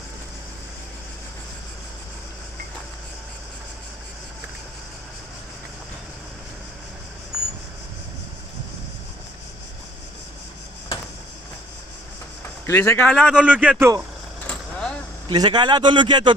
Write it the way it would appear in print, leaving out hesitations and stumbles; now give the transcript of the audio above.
Κλείσε καλά το λουκέτο. Κλείσε καλά το λουκέτο.